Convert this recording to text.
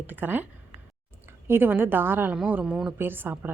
சேர்த்துக்கிறேன். இது வந்து தாராளமாக ஒரு 3 பேர் சாப்பிடலாம்.